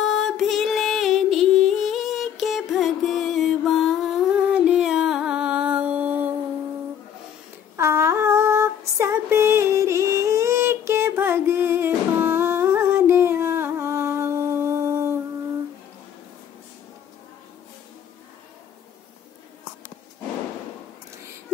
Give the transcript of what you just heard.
भिलनी के भगवान आओ, आओ सबरी के भगवान आओ।